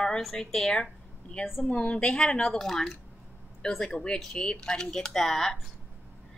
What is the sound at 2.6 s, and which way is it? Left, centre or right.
Speech, centre.